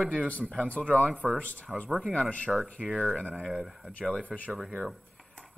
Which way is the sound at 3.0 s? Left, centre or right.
Centre.